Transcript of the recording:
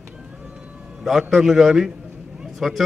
డాక్టర్లు కానీ స్వచ్ఛ.